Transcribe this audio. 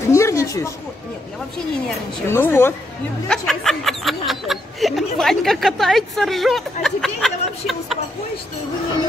Нервничаешь? Нет, я вообще не нервничаю. Ну вот. Люблю чай с мятой. Ванька катается, ржет. А теперь я вообще успокоюсь, что вы меня не